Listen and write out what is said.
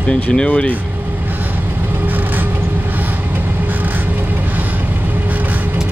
Ingenuity.